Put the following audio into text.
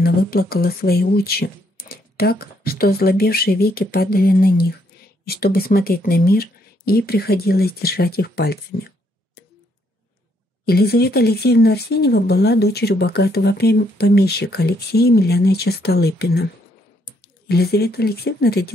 Она выплакала свои очи так, что ослабевшие веки падали на них, и чтобы смотреть на мир, ей приходилось держать их пальцами. Елизавета Алексеевна Арсеньева была дочерью богатого помещика Алексея Емельяновича Столыпина. Елизавета Алексеевна родилась